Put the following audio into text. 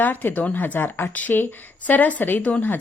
ते 2800, सरासरी 2000.